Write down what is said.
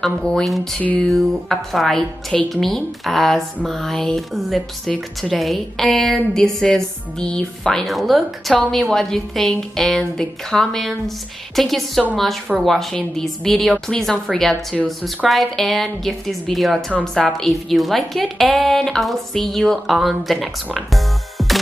I'm going to apply Take Me as my lipstick today. And this is the final look. Tell me what you think in the comments. Thank you so much for watching this video. Please don't forget to subscribe and give this video a thumbs up if you like it. And I'll see you on the next one.